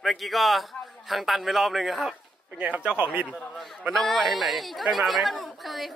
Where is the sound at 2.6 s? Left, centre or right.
Right.